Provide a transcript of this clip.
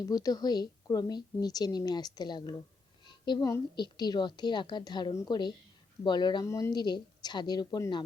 হয়ে ক্রমে নিচে নেমে আসতে লাগলো এবং একটি রথের আকার ধারণ করে বলরাম মন্দিরের ছাদের উপর নাম।